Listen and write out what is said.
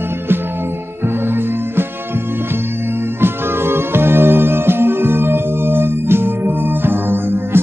(no speech)